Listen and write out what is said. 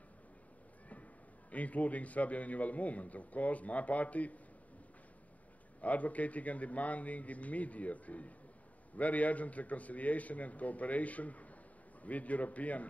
Including Serbian Renewal Movement, of course, my party, advocating and demanding immediately very urgent reconciliation and cooperation with European